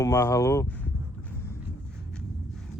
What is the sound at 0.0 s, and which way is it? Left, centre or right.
Speech, centre.